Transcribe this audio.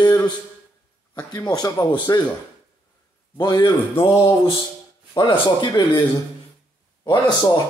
Aqui mostrar para vocês, ó. Banheiros novos. Olha só que beleza. Olha só.